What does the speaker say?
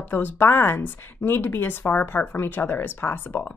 Those bonds need to be as far apart from each other as possible.